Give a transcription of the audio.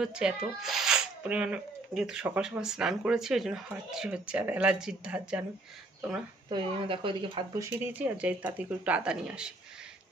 হচ্ছে এত পরিমাণে, যেহেতু সকাল সকাল স্নান করেছি ওই জন্য হাঁচি হচ্ছে, আর অ্যালার্জির ধার জানো তোমরা তো। এই জন্য দেখো এদিকে ভাত বসিয়ে দিয়েছি, আর যাই তাতে করে একটু আদা নিয়ে আসি।